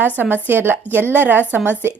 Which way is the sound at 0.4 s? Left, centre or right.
Right.